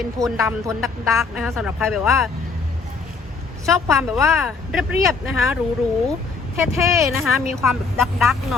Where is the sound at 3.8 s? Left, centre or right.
Centre.